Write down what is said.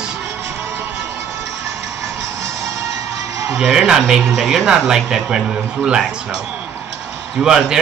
Yeah, you're not making that. You're not like that, Grant Williams. Relax now. You are there.